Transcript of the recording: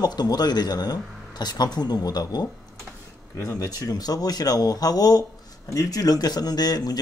박도 못하게 되잖아요. 다시 반품도 못하고. 그래서 며칠 좀 써보시라고 하고 한 일주일 넘게 썼는데 문제.